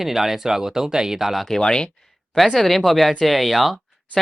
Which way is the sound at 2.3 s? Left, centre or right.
Centre.